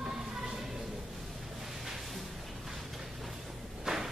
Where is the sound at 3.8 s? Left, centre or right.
Centre.